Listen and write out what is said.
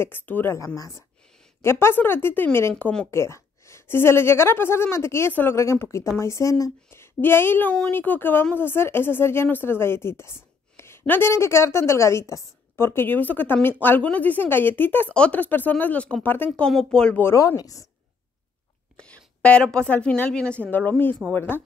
Textura la masa. Que pasa un ratito y miren cómo queda. Si se les llegara a pasar de mantequilla, solo agreguen poquita maicena. De ahí lo único que vamos a hacer es hacer ya nuestras galletitas. No tienen que quedar tan delgaditas, porque yo he visto que también algunos dicen galletitas, otras personas los comparten como polvorones. Pero pues al final viene siendo lo mismo, ¿verdad?